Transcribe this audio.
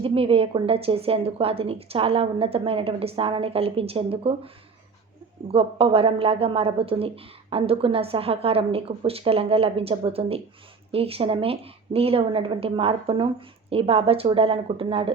చిదిమివేయకుండా చేసేందుకు, అది నీకు చాలా ఉన్నతమైనటువంటి స్థానాన్ని కల్పించేందుకు గొప్ప వరంలాగా మారబోతుంది. అందుకున్న సహకారం నీకు పుష్కలంగా లభించబోతుంది. ఈ క్షణమే నీలో ఉన్నటువంటి మార్పును ఈ బాబా చూడాలనుకుంటున్నాడు.